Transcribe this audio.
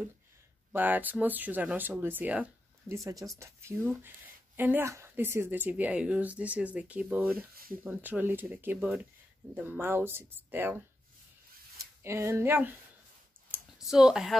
But most shoes are not always here. These are just a few. And yeah, this is the TV I use. This is the keyboard. You control it with the keyboard and the mouse, it's there. And yeah, so I have.